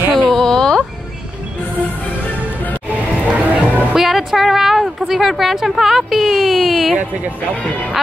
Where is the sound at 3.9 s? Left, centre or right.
Centre.